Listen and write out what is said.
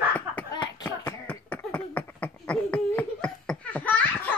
That kick hurt.